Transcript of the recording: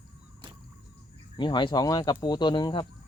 มีหอยสองหน่วยกับปูตัวหนึ่งครับ